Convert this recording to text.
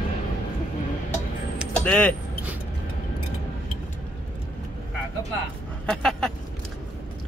Sedih. Kagak, Pak.